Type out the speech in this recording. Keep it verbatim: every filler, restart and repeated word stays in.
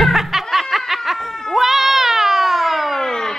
Wow!